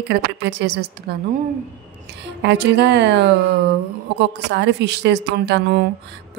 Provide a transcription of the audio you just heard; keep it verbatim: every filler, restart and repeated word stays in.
ఇక్కడ ప్రిపేర్ చేసేస్తున్నాను. యాక్చువల్గా ఒక్కొక్కసారి ఫిష్ చేస్తూ ఉంటాను.